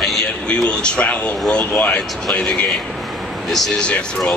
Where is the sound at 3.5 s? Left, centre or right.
Centre.